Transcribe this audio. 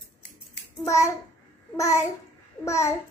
Ball, ball, ball.